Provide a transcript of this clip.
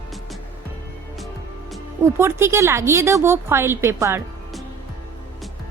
উপর থেকে লাগিয়ে দেব ফয়েল পেপার।